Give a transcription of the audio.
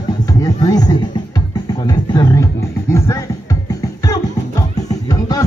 Así esto dice, con este ritmo. Dice, 1, 2, 1, 2.